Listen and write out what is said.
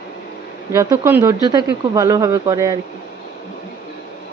যতক্ষণ ধৈর্য থাকে খুব ভালোভাবে করে আর কি।